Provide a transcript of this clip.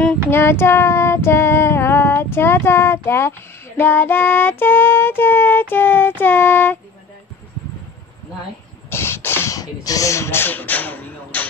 Da da da da da da da da da da. Na eh. Kini solo ng gato pagtanaw mingaw.